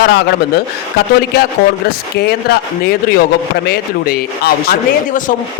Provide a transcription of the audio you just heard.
തയ്യാറാകണമെന്ന് കത്തോലിക്ക കോൺഗ്രസ് കേന്ദ്ര നേതൃയോഗം പ്രമേയത്തിലൂടെ ആവശ്യം. അന്നേ ദിവസം.